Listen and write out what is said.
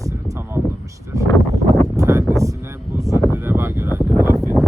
Tamamlamıştır. Kendisine bu zulmü reva görenleri affetmiştir.